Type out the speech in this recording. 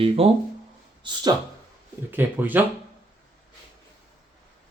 그리고 수전 이렇게 보이죠?